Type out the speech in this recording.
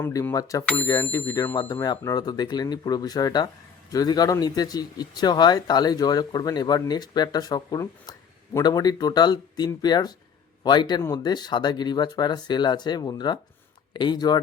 ডিম বাচ্চা full guarantee. ভিডিওর মাধ্যমে আপনারা তো দেখলেনই পুরো বিষয়টা। যদি কারো নিতে ইচ্ছে হয় তাহলেই যোগাযোগ করবেন। এবার নেক্সট পেয়ারটা শখ করুন। মোটামুটি টোটাল 3 পেয়ার হোয়াইটের মধ্যে সাদা গিরিবাজ পায়রা সেল আছে বন্ধুরা। এই জোড়াটা।